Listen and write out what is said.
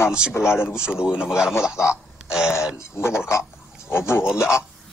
Inaanu si ballaadhan ugu soo dhaweyno magaalo madaxda gobolka oo Buuhoodle ah.